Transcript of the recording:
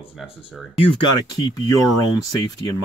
Necessary. You've got to keep your own safety in mind.